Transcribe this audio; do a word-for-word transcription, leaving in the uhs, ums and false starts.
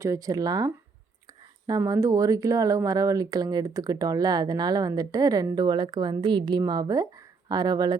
வச்சிடலாம். நம்ம வந்து ஒரு கிலோ அளவு மரவள்ளிக்கிழங்கு எடுத்துக்கிட்டோம்ல, அதனால் வந்துட்டு ரெண்டு உலக்கு வந்து இட்லி மாவு, அரை உலக்கு.